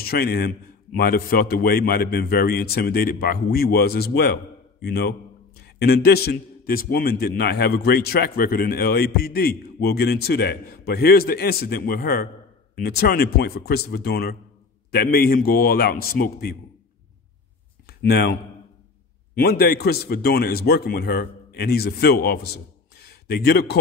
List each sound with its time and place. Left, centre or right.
0.0 s a man's voice: left
17.8 s a man's voice: left